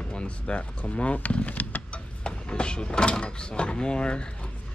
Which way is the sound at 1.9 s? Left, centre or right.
Left.